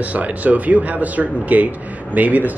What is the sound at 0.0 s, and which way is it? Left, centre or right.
A man's voice, right.